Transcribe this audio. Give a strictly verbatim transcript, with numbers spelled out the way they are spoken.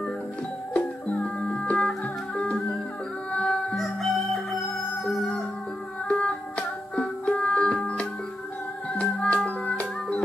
(no speech)